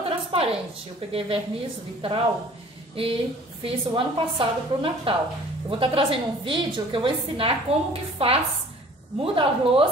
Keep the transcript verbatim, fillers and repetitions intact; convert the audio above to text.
Transparente. Eu peguei verniz vitral e fiz o ano passado pro Natal. Eu vou estar trazendo um vídeo que eu vou ensinar como que faz, muda a louça.